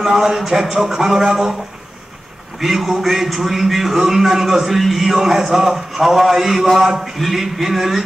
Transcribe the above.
망을 재촉하느라고 미국의 준비 없는 것을 이용해서 하와이와 필리핀을.